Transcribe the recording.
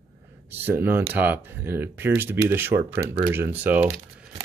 Sitting on top, and it appears to be the short print version. So